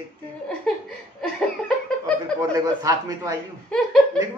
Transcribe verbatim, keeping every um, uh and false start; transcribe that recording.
देखती है। और फिर पोतले को साथ में तो आई हूँ, लेकिन।